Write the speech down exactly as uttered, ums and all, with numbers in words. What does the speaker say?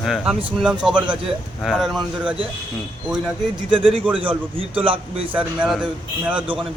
হ্যাঁ। আমি শুনলাম সবার কাছে, হ্যাঁ। পাড়ার মানুষের কাছে, হুম। ওই নাকি দিতে দেরি করেছে অল্প, ভিড় তো লাগবেই স্যার মেলাতে, মেলার দোকানে।